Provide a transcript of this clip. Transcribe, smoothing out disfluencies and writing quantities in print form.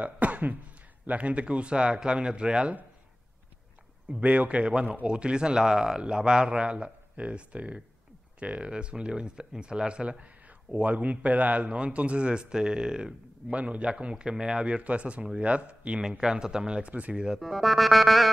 La gente que usa clavinet real, veo que, bueno, o utilizan la barra, que es un lío instalársela, o algún pedal, ¿no? Entonces, bueno, ya como que me he abierto a esa sonoridad y me encanta también la expresividad.